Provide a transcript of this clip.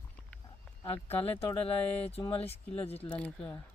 આ કાલે તોડેલા એ 44 કિલો જેટલા નીકળ્યા.